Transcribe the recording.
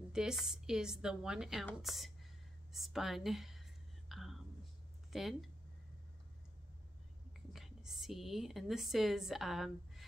This is the 1 ounce spun thin. You can kind of see, and this is